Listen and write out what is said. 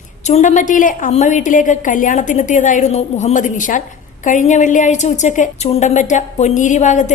ചുണ്ടമ്പറ്റയിലെ അമ്മ വീട്ടിലേക്ക് കല്യാണത്തിനെത്തിയതായിരുന്നു മുഹമ്മദ് നിഷാൽ. കഴിഞ്ഞ വെള്ളിയാഴ്ച ഉച്ചയ്ക്ക് ചുണ്ടമ്പറ്റ പൊന്നീരി ഭാഗത്തെ